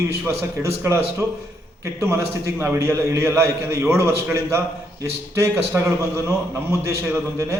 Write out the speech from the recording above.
ವಿಶ್ವಾಸ ಕೆಡಿಸ್ಕೊಳ್ಳೋಷ್ಟು ಕೆಟ್ಟ ಮನಸ್ಥಿತಿಗೆ ನಾವು ಇಳಿಯಲ್ಲ. ಯಾಕೆಂದರೆ 7 ವರ್ಷಗಳಿಂದ ಎಷ್ಟೇ ಕಷ್ಟಗಳು ಬಂದ್ರೂ ನಮ್ಮ ಉದ್ದೇಶ ಇರೋದೊಂದೇ.